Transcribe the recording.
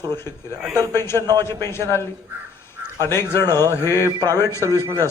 सुरक्षित केलं. अटल पेन्शन नावाची पेन्शन आणली. अनेक जण हे प्रायव्हेट सर्व्हिसमध्ये.